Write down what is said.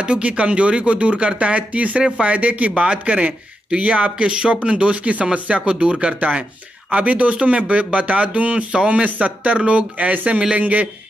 धातु की कमजोरी को दूर करता है। तीसरे फायदे की बात करें तो ये आपके स्वप्न दोष की समस्या को दूर करता है। अभी दोस्तों मैं बता दूं, 100 में 70 लोग ऐसे मिलेंगे।